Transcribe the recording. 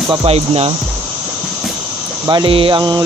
Pa 5 na. Bali, ang